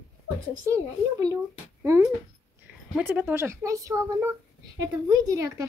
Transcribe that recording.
Очень сильно люблю. Мы тебя тоже. Но все равно. Это вы директор?